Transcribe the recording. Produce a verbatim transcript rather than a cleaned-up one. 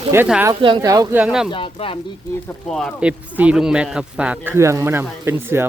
เดี๋ยวถาเอาเครื่องถาเอาเครื่องนำ จากร้านดีกีสปอร์ต FC ลุงแม็กครับฝากเครื่องมานำเป็นเสือ